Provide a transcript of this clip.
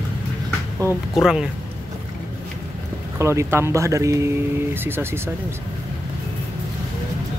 Oh, kurang ya. Kalau ditambah dari sisa-sisanya bisa.